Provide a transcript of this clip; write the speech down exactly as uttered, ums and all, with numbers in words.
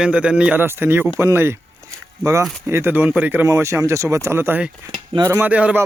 त्यांनी या रस्त्याने येऊ पण नाही. बघा, इथं दोन परिक्रमावासी आमच्यासोबत चालत आहे. नर्मदे हर बाबा.